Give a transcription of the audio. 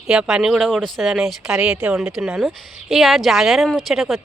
ఇక పని కూడా ఓడుస్తుంది అనేసి కర్రీ అయితే వండుతున్నాను. ఇక జాగారం ముచ్చటకు.